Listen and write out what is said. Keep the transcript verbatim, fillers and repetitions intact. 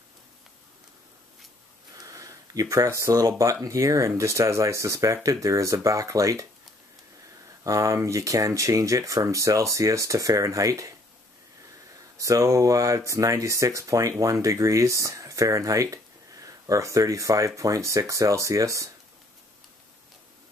You press the little button here, and just as I suspected, there is a backlight. Um, you can change it from Celsius to Fahrenheit. So uh, it's ninety-six point one degrees Fahrenheit, or thirty-five point six Celsius.